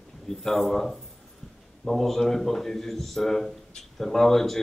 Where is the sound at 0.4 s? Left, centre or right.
Centre.